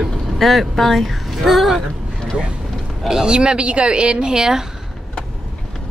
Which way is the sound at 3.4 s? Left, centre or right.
Right.